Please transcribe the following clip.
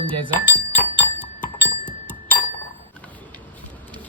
घ्यायचा.